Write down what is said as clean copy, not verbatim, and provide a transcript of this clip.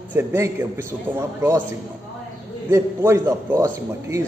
Se bem que eu preciso tomar a próxima. Depois da próxima aqui,